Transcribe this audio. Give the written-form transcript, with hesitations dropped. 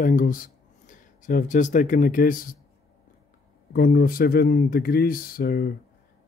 Angles. So I've just taken a guess, gone with 7 degrees, so.